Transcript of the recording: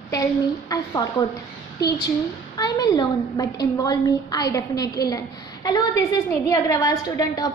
Tell me, I forgot. Teach me, I may learn, but involve me, I definitely learn. Hello, this is Nidhi Agrawal, student of